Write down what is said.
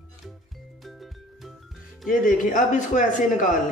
ये देखें, अब इसको ऐसे निकाल लें।